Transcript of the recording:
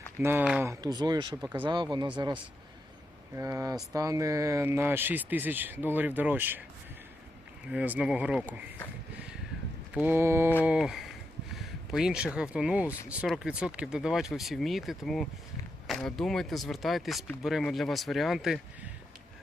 На ту Зою, що показав, вона зараз стане на 6 тисяч доларів дорожче з нового року. По інших авто, ну, 40% додавати ви всі вмієте, тому думайте, звертайтесь, підберемо для вас варіанти.